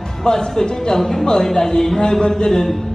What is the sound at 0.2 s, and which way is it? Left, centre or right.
Speech, left.